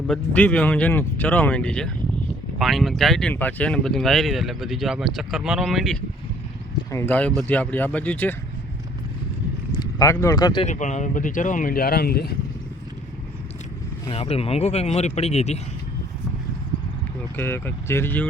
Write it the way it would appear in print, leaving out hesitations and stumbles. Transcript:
બધી ભેહું છે ને ચરવા માંડી છે. પાણીમાં ગાઈડી ને પાછી એને બધી વાયરી, એટલે બધી જો આ ચક્કર મારવા માંડી. ગાયો બધી આપણી આ બાજુ છે. ભાગદોડ કરતી હતી, પણ હવે બધી ચરવા માંડી આરામથી. અને આપણી મંગો કંઈક મોરી પડી ગઈ હતી, તો કે કંઈક ઝેરી જેવું.